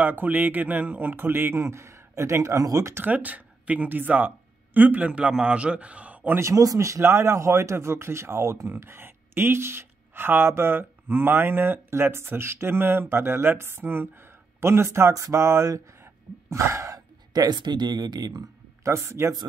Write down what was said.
Kolleginnen und Kollegen denkt an Rücktritt wegen dieser üblen Blamage. Und ich muss mich leider heute wirklich outen. Ich habe meine letzte Stimme bei der letzten Bundestagswahl der SPD gegeben. Das jetzt.